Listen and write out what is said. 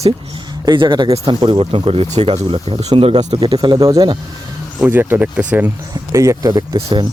এই জায়গাটাকে স্থান পরিবর্তন করে দিচ্ছি। এই গাছগুলোকে, এত সুন্দর গাছ তো কেটে ফেলে দেওয়া যায় না। ওই যে একটা দেখতেছেন, এই একটা দেখতেছেন।